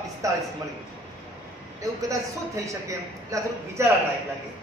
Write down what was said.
45 મળ્યું. એવું કદાચ શું થઈ શકે એમ, એટલે આ થોડુંક વિચારવા લાયક લાગે.